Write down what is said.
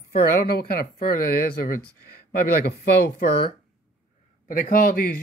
Fur. I don't know what kind of fur that is, or it's might be like a faux fur. But they call these